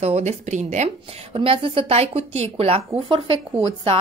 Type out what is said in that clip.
Să o desprindem. Urmează să tai cuticula cu forfecuța.